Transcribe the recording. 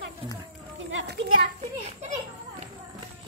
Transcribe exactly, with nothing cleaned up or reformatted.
Pindah, pindah, sini, sini.